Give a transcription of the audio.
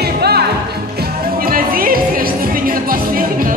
И надеемся, что ты не на последнем.